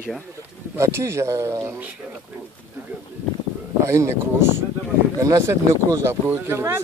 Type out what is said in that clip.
La tige a une nécrose. Maintenant, cette nécrose a provoqué le